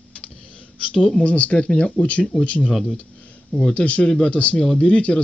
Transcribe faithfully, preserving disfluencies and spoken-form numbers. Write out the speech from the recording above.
Что, можно сказать, меня очень-очень радует. Вот, так что, ребята, смело берите.